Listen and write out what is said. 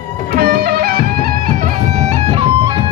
(no speech)